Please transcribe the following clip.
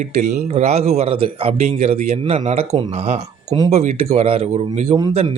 வீட்டில் ராகு வர்றது அப்படிங்கிறது என்ன நடக்கும்னா, கும்ப வீட்டுக்கு வராரு. ஒரு மிகுந்த